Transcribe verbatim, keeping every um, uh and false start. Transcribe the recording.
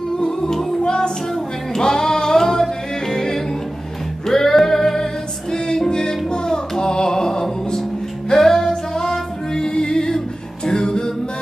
You are so inviting, resting in my arms as I thrill to the.